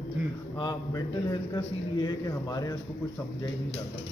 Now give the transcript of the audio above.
Mental health का scene ये है कि हमारे यहाँ इसको कुछ समझा ही नहीं जाता।